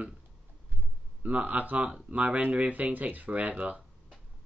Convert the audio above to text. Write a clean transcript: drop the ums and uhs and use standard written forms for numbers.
My rendering thing takes forever.